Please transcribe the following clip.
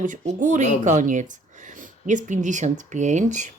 Być u góry i koniec. Jest 55.